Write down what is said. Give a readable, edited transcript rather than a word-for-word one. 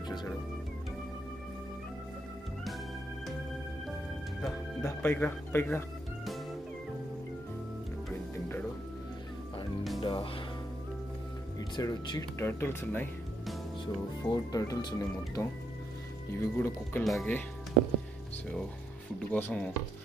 చూసాడు. దా దా పైకి రా, పైకి రా. ఇప్పుడు తింటాడు. అండ్ ఇటు సైడ్ వచ్చి టర్టిల్స్ ఉన్నాయి. సో 4 టర్టిల్స్ ఉన్నాయి మొత్తం. ఇవి కూడా కుక్కల్లాగే. సో ఫుడ్ కోసం.